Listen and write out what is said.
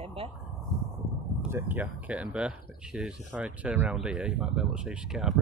Vecchia Kettenburg, which is, if I turn around here, you might be able to see Scarborough.